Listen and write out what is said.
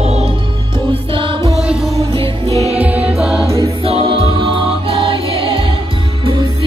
Пусть с тобой будет небо высокое, пусть.